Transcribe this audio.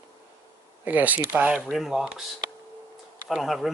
I gotta see if I have rim locks. If I don't have rim